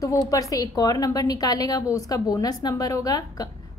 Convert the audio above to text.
तो वो ऊपर से एक और नंबर निकालेगा, वो उसका बोनस नंबर होगा।